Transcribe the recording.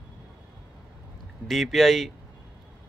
DPI।